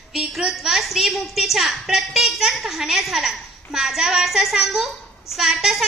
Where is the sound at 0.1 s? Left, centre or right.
Centre.